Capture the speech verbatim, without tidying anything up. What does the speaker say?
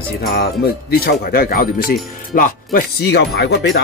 先啊，咁啊啲秋葵都係搞掂先。嗱，喂，試嚿排骨俾大家。